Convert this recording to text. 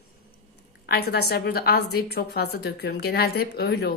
Arkadaşlar burada az deyip çok fazla döküyorum. Genelde hep öyle oluyor.